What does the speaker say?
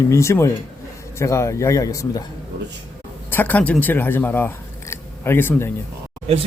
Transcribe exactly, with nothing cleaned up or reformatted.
민심을 제가 이야기하겠습니다. 그렇지. 착한 정치를 하지 마라. 알겠습니다, 형님.